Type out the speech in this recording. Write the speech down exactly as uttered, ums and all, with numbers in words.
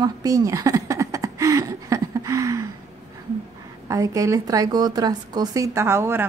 Más piña. Así que ahí les traigo otras cositas ahora.